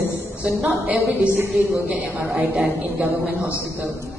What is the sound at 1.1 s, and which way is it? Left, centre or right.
Speech, right.